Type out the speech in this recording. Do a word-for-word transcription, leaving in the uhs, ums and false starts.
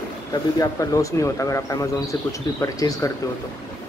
कभी भी आपका लॉस नहीं होता अगर आप अमेज़ोन से कुछ भी परचेज़ करते हो तो।